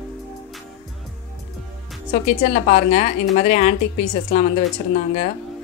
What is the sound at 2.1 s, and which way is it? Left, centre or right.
A woman's voice, left.